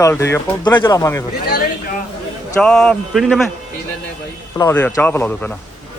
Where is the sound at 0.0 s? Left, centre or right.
Centre.